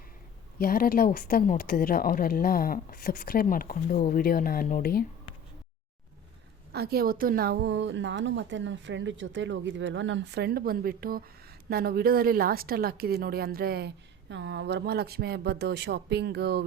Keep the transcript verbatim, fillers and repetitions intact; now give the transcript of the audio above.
ಯಾರೆಲ್ಲ ಹೊಸ್ದಾಗಿ ನೋಡ್ತಿದ್ದೀರೋ ಅವರೆಲ್ಲ ಸಬ್ಸ್ಕ್ರೈಬ್ ಮಾಡಿಕೊಂಡು ವಿಡಿಯೋನ ನೋಡಿ. ಹಾಗೆ ಅವತ್ತು ನಾವು ನಾನು ಮತ್ತು ನನ್ನ ಫ್ರೆಂಡು ಜೊತೇಲಿ ಹೋಗಿದ್ವಿ ಅಲ್ವ. ನನ್ನ ಫ್ರೆಂಡ್ ಬಂದುಬಿಟ್ಟು, ನಾನು ವಿಡಿಯೋದಲ್ಲಿ ಲಾಸ್ಟಲ್ಲಿ ಹಾಕಿದ್ದೀನಿ ನೋಡಿ, ಅಂದರೆ ವರಮಹಾಲಕ್ಷ್ಮಿ ಹಬ್ಬದ ಶಾಪಿಂಗ್.